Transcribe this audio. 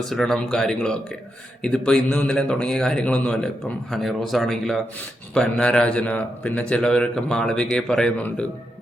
ഇടണം കാര്യങ്ങളുമൊക്കെ. ഇതിപ്പോൾ ഇന്നും ഇന്നലെ തുടങ്ങിയ കാര്യങ്ങളൊന്നുമല്ല. ഇപ്പം ഹണി റോസ് ആണെങ്കിൽ, ഇപ്പം അന്ന രാജന, പിന്നെ ചിലവരൊക്കെ മാളവികയെ പറയുന്നുണ്ട്.